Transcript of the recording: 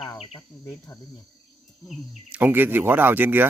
Đào chắc đến thật đấy nhỉ. Ông kia chịu khó đào trên kia.